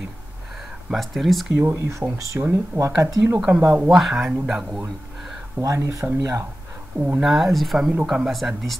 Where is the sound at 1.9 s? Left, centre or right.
Right.